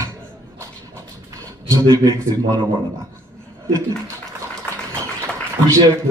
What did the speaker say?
ಜೊತೆ ಬೇಗ ಸಿನಿಮಾನು ಮಾಡೋಣ. ಖುಷಿ ಆಗ್ತದೆ.